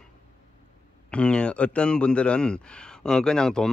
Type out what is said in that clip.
어떤 분들은 그냥 돈.